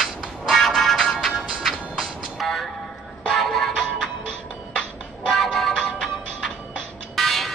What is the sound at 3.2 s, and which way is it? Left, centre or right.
Music, centre.